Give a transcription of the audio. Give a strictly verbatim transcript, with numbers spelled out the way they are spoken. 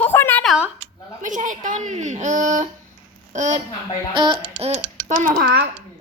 Coconut เหรอ ไม่ใช่ต้น เออ เออ เออ เออ ต้นมะพร้าว